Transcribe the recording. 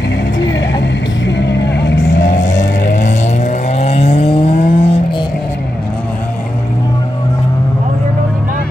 Dude, I can't. I'm so good.